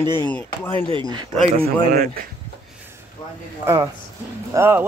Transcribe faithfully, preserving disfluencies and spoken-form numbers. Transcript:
Blinding, blinding, blinding, blinding. Uh, oh.